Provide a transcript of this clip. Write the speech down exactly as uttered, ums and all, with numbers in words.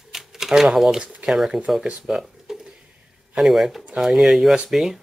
I don't know how well this camera can focus, but anyway, uh, you need a U S B.